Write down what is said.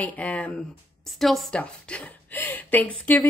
I am still stuffed. Thanksgiving.